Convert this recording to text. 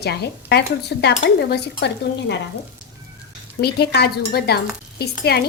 आहेत. ड्रायफ्रूटसुद्धा आपण व्यवस्थित परतून घेणार आहोत. मी इथे काजू, बदाम, पिस्ते आणि